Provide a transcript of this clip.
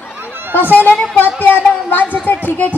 कसैले नि पत्याएन, मान्छे चाहिँ ठिकै।